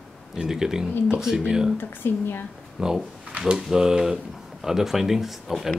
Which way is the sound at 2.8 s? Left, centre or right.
Centre.